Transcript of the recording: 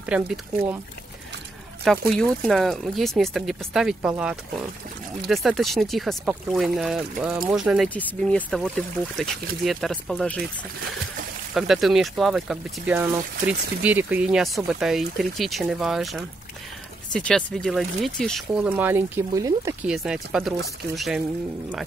Прям битком. Так уютно, есть место, где поставить палатку. Достаточно тихо, спокойно. Можно найти себе место вот и в бухточке где-то расположиться. Когда ты умеешь плавать, как бы тебе оно, в принципе, берег и не особо-то и критичен, и важен. Сейчас видела, дети из школы маленькие были, ну, такие, знаете, подростки уже.